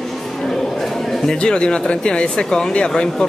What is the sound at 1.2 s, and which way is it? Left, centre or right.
Speech, centre.